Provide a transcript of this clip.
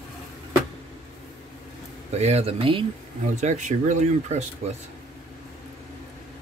But yeah, the main, I was actually really impressed with.